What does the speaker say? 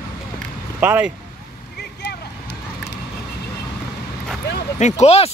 Para aí. Encosta!